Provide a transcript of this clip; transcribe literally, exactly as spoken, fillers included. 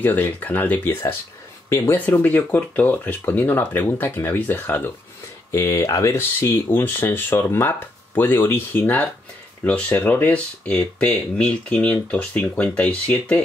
Del canal de piezas. Bien, voy a hacer un vídeo corto respondiendo a una pregunta que me habéis dejado. Eh, a ver si un sensor M A P puede originar los errores eh, P mil quinientos cincuenta y siete.